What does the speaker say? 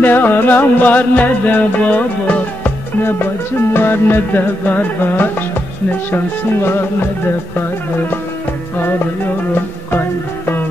Ne anam var ne de baba, ne bacım var ne de kardeş, ne şansım var ne de kader. Ağlıyorum garip.